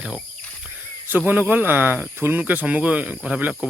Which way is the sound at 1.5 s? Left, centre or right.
Right.